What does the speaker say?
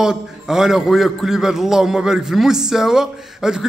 أنا خويا كليبات اللهم بارك في المستوى. هاد.